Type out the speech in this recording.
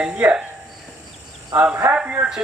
And yet, I'm happier